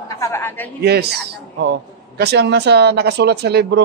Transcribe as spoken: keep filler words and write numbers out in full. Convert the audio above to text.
Nakaraan dahil hindi Yes. nila alam. Oo. Kasi ang nasa nakasulat sa libro.